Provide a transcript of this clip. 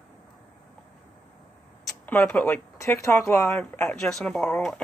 I'm gonna put like TikTok live at Jess in a Bottle.